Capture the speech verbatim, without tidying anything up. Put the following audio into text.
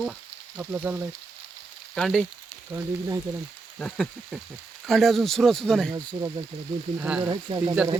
आपला चांगला आहे. कांडे? कांदे बी नाही त्याला. कांडे अजून सुरुवात सुद्धा नाही. आज सुरुवात झाली त्याला. दोन तीन कांद्यावर आहेत, चार तीन चार. कांद्यावर.